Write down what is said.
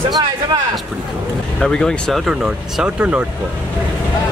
That's pretty cool. Are we going south or north? South or North Pole?